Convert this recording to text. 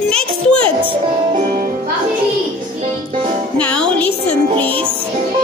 Next word. Now listen, please.